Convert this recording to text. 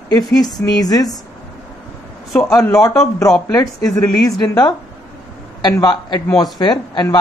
If he sneezes, so a lot of droplets is released in the atmosphere.